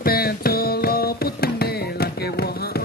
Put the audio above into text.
Pen cholo putine lake wo ha.